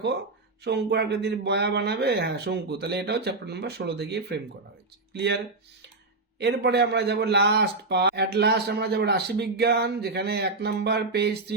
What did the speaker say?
শঙ্কু আকৃতির বয়া বানাবে, হ্যাঁ শঙ্কু, তাহলে এটাও চ্যাপ্টার নাম্বার 16 থেকে ফ্রেম করা হয়েছে। ক্লিয়ার? এরপরে আমরা যাব last at last আমরা যাব রাশিবিজ্ঞান, যেখানে 1 নাম্বার পেজ।